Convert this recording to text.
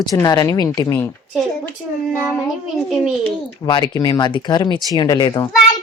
చెప్పుచున్నారని వింటిమి. చెప్పుచున్నామని వింటిమి. వారికి మేము అధికారం ఇచ్చి ఉండలేదు.